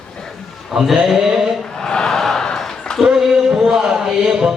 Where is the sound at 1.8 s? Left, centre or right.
Centre.